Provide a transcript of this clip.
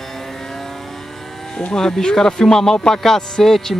Porra, bicho, o cara filma mal pra cacete.